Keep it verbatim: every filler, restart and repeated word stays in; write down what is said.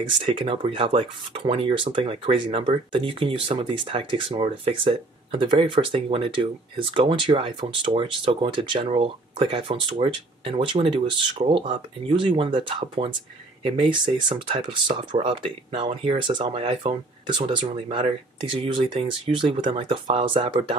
Gigs taken up, where you have like twenty or something, like crazy number, then you can use some of these tactics in order to fix it. Now the very first thing you want to do is go into your iPhone storage. So go into General, click iPhone storage, and what you want to do is scroll up, and usually one of the top ones, it may say some type of software update. Now on here it says on my iPhone. This one doesn't really matter. These are usually things usually within like the Files app or